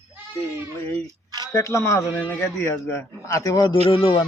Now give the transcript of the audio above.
এই পেটলা মাহাজন এনেকে দিয়ে আসবে, হাতে পা ধরে লো।